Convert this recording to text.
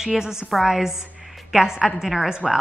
She is a surprise guest at the dinner as well.